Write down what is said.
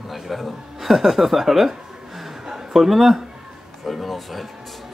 Den er grei, den. Det er det. Formen, da? Formen er også helt.